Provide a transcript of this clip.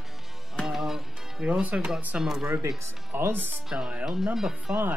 We also got some aerobics Oz style, number 5.